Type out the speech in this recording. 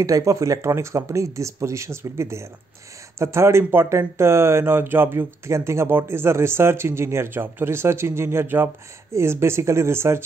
Type of electronics company, these positions will be there. The third important job you can think about is the research engineer job. So research engineer job is basically research.